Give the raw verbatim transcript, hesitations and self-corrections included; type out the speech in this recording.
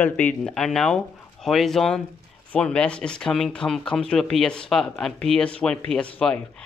And now Horizon Forbidden West is coming come comes to a P S five and P S four and P S five.